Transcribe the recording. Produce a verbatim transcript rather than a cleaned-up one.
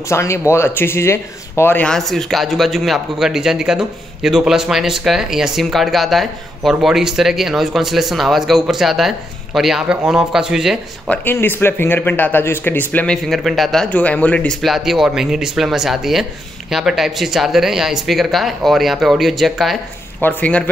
नुकसान नहीं है, बहुत अच्छी चीज़ है। और यहाँ से उसके आजू बाजू में आपको डिजाइन दिखा दूँ, ये दो प्लस माइनस का है, यहाँ सिम कार्ड का आता है और बॉडी इस तरह की नॉइज कैंसलेशन आवाज़ का ऊपर से आता है। और यहाँ पे ऑन ऑफ का स्विच है और in display fingerprint आता है, जो इसके डिस्प्ले में फिंगरप्रिंट आता है, जो एमोलेड डिस्प्ले आती है और महंगी डिस्प्ले में से आती है। यहाँ पे टाइप सी चार्जर है, यहाँ स्पीकर का है और यहाँ पे ऑडियो जैक का है और फिंगरप्रिंट।